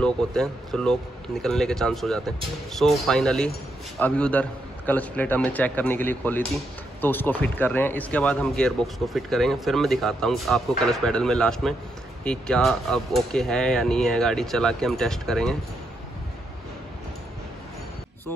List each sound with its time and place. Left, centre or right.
0.0 s speech: centre